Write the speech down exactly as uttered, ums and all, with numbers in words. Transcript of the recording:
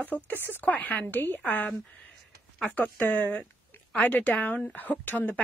I thought this is quite handy. Um, I've got the eiderdown hooked on the back.